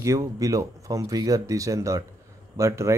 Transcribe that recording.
Give below from figure this and that, but write.